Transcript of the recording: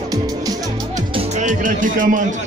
Игроки команд.